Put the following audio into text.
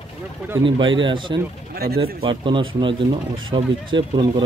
তিনি বাইরে আসেন তাদের প্রার্থনা শোনার জন্য ও সব ইচ্ছে পূরণ করার।